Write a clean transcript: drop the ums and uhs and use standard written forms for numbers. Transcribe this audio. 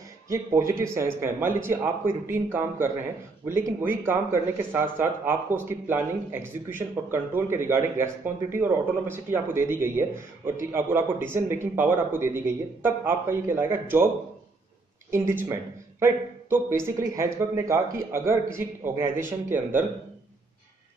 ये एक positive sense में है। मान लीजिए आप कोई रूटीन काम कर रहे हैं, लेकिन वही काम करने के साथ साथ आपको उसकी प्लानिंग, एग्जीक्यूशन और कंट्रोल के रिगार्डिंग रेस्पॉन्सिबिलिटी और ऑटोनोमिसिटी आपको दे दी गई है और आपको decision making power आपको दे दी गई है, तब आपका ये कहलाएगा job enrichment, right. तो बेसिकली हेर्ज़बर्ग ने कहा कि अगर किसी ऑर्गेनाइजेशन के अंदर